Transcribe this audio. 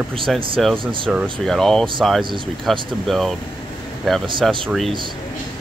100% sales and service. We got all sizes. We custom build. We have accessories.